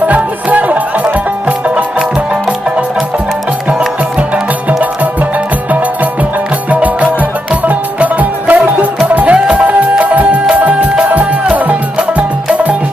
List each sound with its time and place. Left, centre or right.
0.0 s music: right
6.7 s music: right